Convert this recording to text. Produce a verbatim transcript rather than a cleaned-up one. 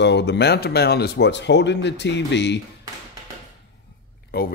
So the mount to mount is what's holding the T V over.